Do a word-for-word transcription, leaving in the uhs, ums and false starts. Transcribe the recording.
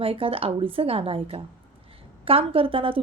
एखादं आवडीचं गाणं ऐका. काम करताना.